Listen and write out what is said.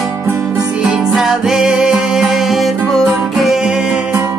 sin saber por qué.